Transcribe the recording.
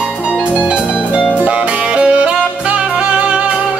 (no speech)